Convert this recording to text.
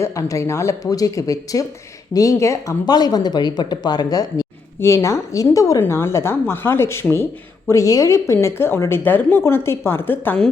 அன்றைய நாளை பூஜைக்கு வச்சு நீங்கள் அம்பாளை வந்து வழிபட்டு பாருங்கள். ஏன்னா இந்த ஒரு நாளில் தான் மகாலட்சுமி ஒரு ஏழை பெண்ணுக்கு அவளுடைய தர்ம குணத்தை பார்த்து தங்க